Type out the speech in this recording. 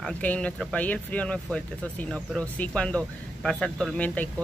Aunque en nuestro país el frío no es fuerte, eso sí, no, pero sí cuando pasa tormenta y cosas.